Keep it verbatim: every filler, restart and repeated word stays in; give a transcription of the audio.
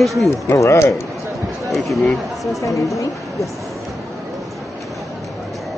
Here's for you. All right. Thank you, man. So it's gonna be for me? Yes.